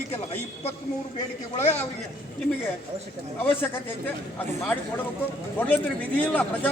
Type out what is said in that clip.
23 ಬೇಡಿಕೆಗಳೇ ಅವರಿಗೆ ನಿಮಗೆ ಅವಶ್ಯಕತೆ ಐತೆ, ಅದು ಮಾಡಿ ಕೊಡಬೇಕು. ಕೊಡಲಿದ್ರೆ ವಿಧಿ ಇಲ್ಲ. ಪ್ರಜಾ.